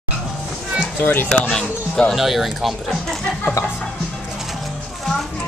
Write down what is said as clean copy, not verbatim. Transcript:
It's already filming. I know you're incompetent. Fuck off.